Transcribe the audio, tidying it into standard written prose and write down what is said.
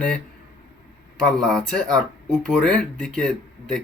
পাল্লা আছে, আর উপরের দিকে।